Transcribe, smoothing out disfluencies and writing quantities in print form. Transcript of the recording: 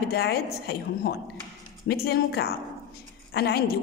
بدي أعد هيهم هون مثل المكعب. أنا عندي.